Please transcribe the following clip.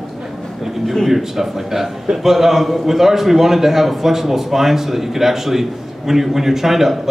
You can do weird stuff like that. But with ours, we wanted to have a flexible spine so that you could actually, when you're trying to